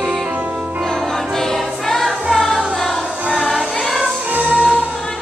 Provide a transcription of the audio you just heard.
Though I'm different from the pride is true.